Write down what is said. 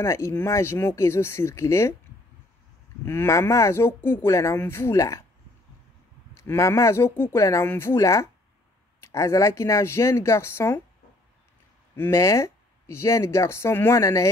Na image moko ezocirculer, mama azokukula na mvula, mama azokukula na mvula. Azalaki na jeune garçon, mais jeune garçon mwana na ye.